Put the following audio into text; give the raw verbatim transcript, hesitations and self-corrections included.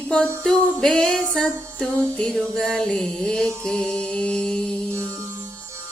ಪೊತ್ತು ಬೇಸತ್ತು ತಿರುಗಲೇಕೆ.